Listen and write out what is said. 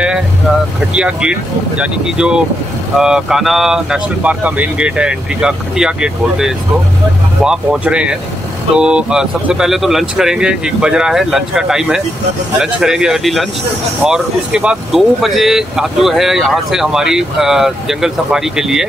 खटिया गेट, यानी कि जो कान्हा नेशनल पार्क का मेन गेट है एंट्री का, खटिया गेट बोलते हैं इसको, वहाँ पहुँच रहे हैं। तो सबसे पहले तो लंच करेंगे, 1 बज रहा है, लंच का टाइम है, लंच करेंगे, अर्ली लंच। और उसके बाद 2 बजे जो है यहाँ से हमारी जंगल सफारी के लिए।